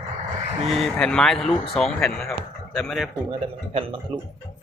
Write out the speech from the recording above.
มีแผ่นไม้ทะลุ2แผ่นนะครับ แต่ไม่ได้ผูกนะแต่มันแผ่นมันทะลุ